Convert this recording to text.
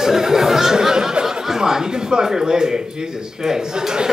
Come on, you can fuck her later. Jesus Christ.